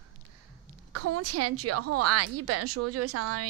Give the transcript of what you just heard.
空前绝后啊！一本书就相当于。